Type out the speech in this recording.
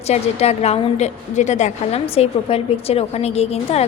যেটা গ্রাউন্ড যেটা দেখালাম, সেই প্রোফাইল পিকচার ওখানে গিয়ে কিন্তু আর।